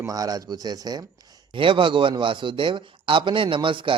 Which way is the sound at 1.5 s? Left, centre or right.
Right.